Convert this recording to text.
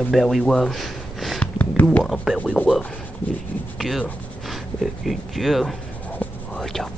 A belly rub. You want a belly rub. Yes, you do. Yes, you do. Oh,